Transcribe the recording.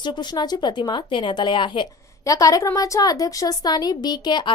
श्रीकृष्णाची प्रतिमा देण्यात आली आहे. या कार्यक्रमाच्या अध्यक्षस्थानी BK.